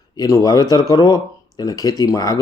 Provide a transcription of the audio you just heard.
એનું વાવેતર કરો અને ખેતીમાં આગળ.